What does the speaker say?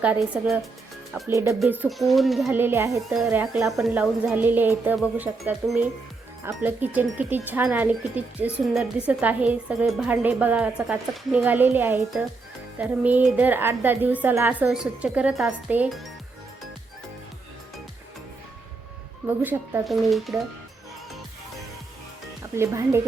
प्रकारे सगळं आपले डबे सुकून झालेले आहेत, रॅकला पण लावून झालेले आहेत. बघू शकता तुम्ही आपलं किचन किती छान आणि किती सुंदर दिसत आहे. सगळे भांडे बघा चकाचक निघालेले आहेत. तर मी दर 8-10 दिवसाला असं स्वच्छ करत असते. बघू शकता तुम्ही इकडं आपले भांडे.